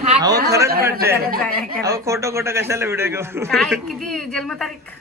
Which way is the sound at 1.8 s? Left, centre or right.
Centre.